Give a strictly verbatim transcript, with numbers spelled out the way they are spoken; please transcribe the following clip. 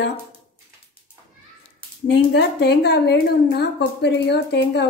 நீங்கள் தேங்காய் வேணும்னா கொப்பரையோ தேங்காய்.